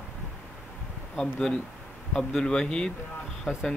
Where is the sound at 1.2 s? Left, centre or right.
Centre.